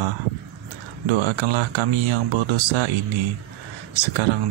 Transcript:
Doakanlah kami yang berdosa ini, sekarang.